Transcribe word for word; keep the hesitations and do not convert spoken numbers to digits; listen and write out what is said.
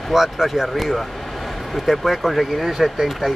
Cuatro hacia arriba. Usted puede conseguir en setenta y